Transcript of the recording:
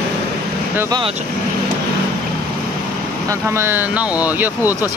没有办法，让我岳父坐。